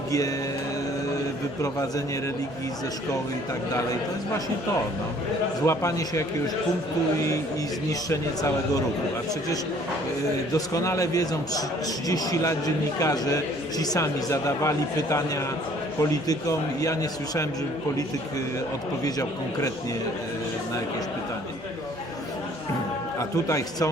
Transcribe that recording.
Wyprowadzenie religii ze szkoły i tak dalej. To jest właśnie to, no. Złapanie się jakiegoś punktu i zniszczenie całego ruchu. A przecież doskonale wiedzą, 30 lat dziennikarze ci sami zadawali pytania politykom i ja nie słyszałem, żeby polityk odpowiedział konkretnie na jakieś pytanie. A tutaj chcą.